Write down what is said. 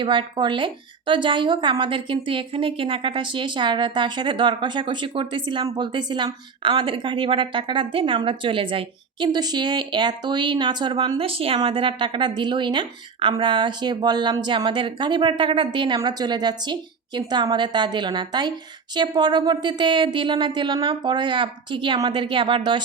Divide করলে। তো যাই হোক, আমাদের কিন্তু এখানে কেনাকাটা শেষ। আর তার সাথে দর কষাকষি করতেছিলাম, বলতেছিলাম আমাদের গাড়ি ভাড়ার টাকাটা দেন, আমরা চলে যাই। কিন্তু সে এতই নাছোড়বান্দা, সে আমাদের আর টাকাটা দিলই না। আমরা সে বললাম যে আমাদের গাড়ি ভাড়ার টাকাটা দেন, আমরা চলে যাচ্ছি, কিন্তু আমাদের তা দিল না। তাই সে পরবর্তীতে দিল না, দিল না, পরে ঠিকই আমাদেরকে আবার 10